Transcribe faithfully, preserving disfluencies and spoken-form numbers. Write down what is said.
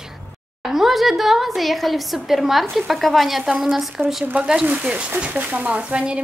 Мы уже дома, заехали в супермаркет, пока Ваня там у нас, короче, в багажнике штучка сломалась. Ваня.